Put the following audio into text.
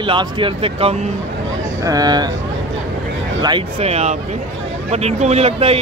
Last year से कम lights हैं यहाँ पे, बट इनको मुझे लगता है।